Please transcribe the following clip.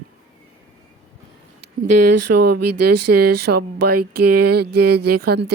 দেশ ও বিদেশে সবাইকে যে যেখান।